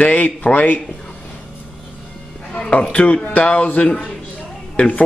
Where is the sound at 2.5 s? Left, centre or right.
Left.